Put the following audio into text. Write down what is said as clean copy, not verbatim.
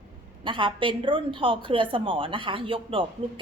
นะคะ เป็นรุ่นทอเครือสมอนะคะ ยกดอกลูก